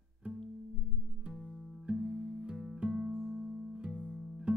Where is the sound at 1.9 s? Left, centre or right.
Right.